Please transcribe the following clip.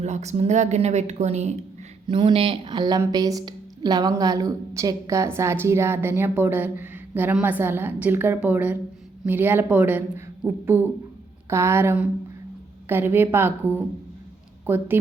Blogs. ముందుగా గిన్నె పెట్టుకొని నూనె, అల్లం పేస్ట్, లవంగాలు, చెక్క, సాజీరా, ధనియా పౌడర్, గరం మసాలా, జీలకర్ర పౌడర్, మిరియాల పౌడర్, ఉప్పు, కారం, కరివేపాకు, కొత్తిమీర.